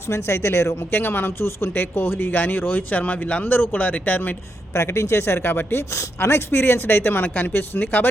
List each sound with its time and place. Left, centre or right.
0.1 s speech: left
0.9 s speech: left
3.4 s speech: left
4.7 s speech: left